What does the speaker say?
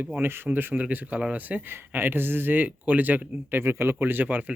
অনেক সুন্দর সুন্দর কিছু কালার আছে। এটা হচ্ছে যে কলিজা টাইপের কালার, কলিজা পার্পেল।